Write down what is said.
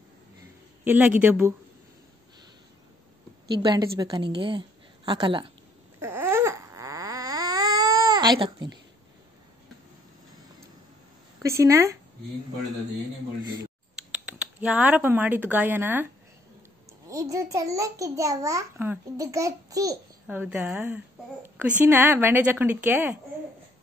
ಎಲ್ಲಾಗಿದೆ ಅಬ್ಬು? ಈಗ ಬ್ಯಾಂಡೇಜ್ ಬೇಕಾ ನಿಂಗೆ? ಹಾಕಲ್ಲ, ಆಯ್ತು ಹಾಕ್ತೀನಿ. ಖುಷಿನಾ? ಯಾರಪ್ಪ ಮಾಡಿದ್ದು ಗಾಯನ? ಇದು ಚೆನ್ನಾಗಿದ್ಯಾವ, ಇದು ಗಟ್ಟಿ. ಹೌದಾ? ಖುಷಿನಾ ಬ್ಯಾಂಡೇಜ್ ಹಾಕೊಂಡಿದ್ಕೆ?